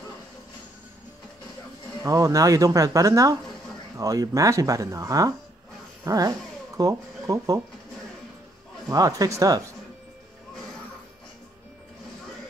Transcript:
Oh, now you don't press button now? Oh, you're mashing button now, huh? Alright, cool, cool, cool. Wow, trick stuff.